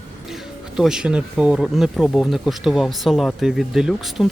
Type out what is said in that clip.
Хто ще не пробував, не коштував салати від Deluxe.